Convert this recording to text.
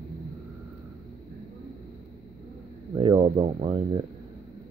They all don't mind it.